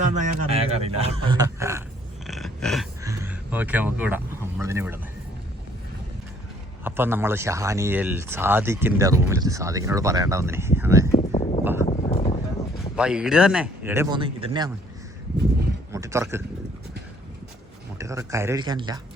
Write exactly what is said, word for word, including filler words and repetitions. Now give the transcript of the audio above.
അയാൾക്കറിയില്ല. Okay, നമുക്ക് വിടാം, നമ്മളിതിനെ വിടുന്നത്. അപ്പം നമ്മൾ ഷഹാനിയിൽ സാദിഖിന്റെ റൂമിലെത്തി. സാദിഖിനോട് പറയേണ്ട ഒന്നിനെ. അതെ, വാ വാ, ഈട് തന്നെ. ഈടെ പോന്ന് ഇതന്നെയാണ്. മുട്ടി തുറക്ക്, മുട്ടി തുറക്ക്. കയറിയിരിക്കാനില്ല.